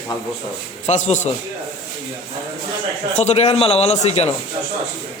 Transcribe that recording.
5 বছর। 5 বছর। কত টাকার মালামাল আছে কেন?